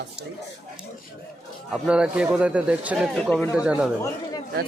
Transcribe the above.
আপনারা কে কোথায় দেখছেন একটু কমেন্টে জানাবেন।